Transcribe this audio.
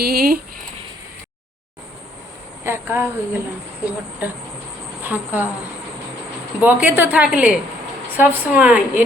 একা হয়ে গেলাম, ঘরটা ফাঁকা। বকে তো থাকলে সব সময়।